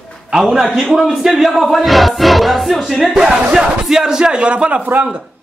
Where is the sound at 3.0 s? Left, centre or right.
Centre; by 4.8 s right.